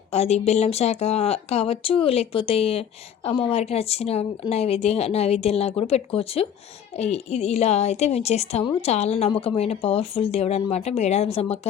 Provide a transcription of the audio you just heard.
అది బెల్లం శాఖ కావచ్చు, లేకపోతే అమ్మవారికి నచ్చిన నైవేద్యంలా కూడా పెట్టుకోవచ్చు. ఇలా అయితే మేము చేస్తాము. చాలా నమ్మకమైన పవర్ఫుల్ దేవుడు అనమాట మేడారం సమ్మక్క.